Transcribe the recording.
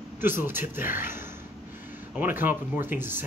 Just a little tip there. I want to come up with more things to say.